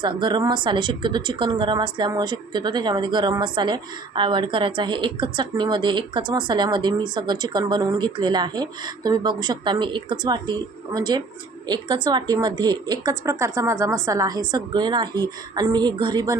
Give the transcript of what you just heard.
गरम मसाले शक्यतो चिकन गरम असल्यामुळे शक्यतो त्याच्यामध्ये गरम मसाले अवॉइड करायचा आहे. एकच चटणीमध्ये एकच मसाल्यामध्ये मी सगळं चिकन बनवून घेतलेलं आहे. तुम्ही बघू शकता मी एकच वाटी म्हणजे एकच वाटीमध्ये एकच प्रकारचा माझा मसाला आहे, सगळे नाही. आणि मी हे घरी.